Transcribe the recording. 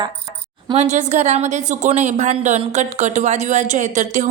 म्हणजेच घरामध्ये चुकूनही भांडण, कटकट, वादविवाद जे आहे तर ते.